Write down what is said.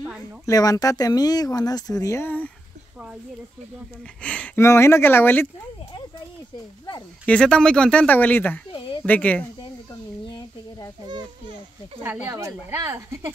Levántate, mijo, anda a estudiar. Y me imagino que la abuelita... Y usted está muy contenta, abuelita. Sí, ¿De qué? Contenta con mi nieta, gracias a Dios que se fue. Salió abanderada.